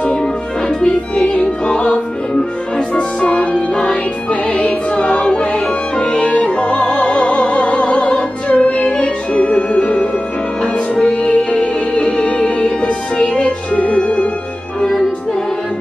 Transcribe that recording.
And we think of him as the sunlight fades away. We hope to reach you as we beseech you, and there.